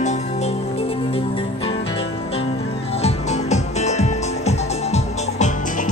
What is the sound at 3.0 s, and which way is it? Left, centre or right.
Music, left.